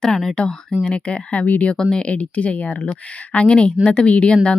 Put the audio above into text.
കേട്ടോ ഇങ്ങനെയൊക്കെ വീഡിയോ ഒക്കെ ഒന്ന് എഡിറ്റ് ചെയ്യാറുള്ളൂ. അങ്ങനെ ഇന്നത്തെ വീഡിയോ എന്താണെന്ന്.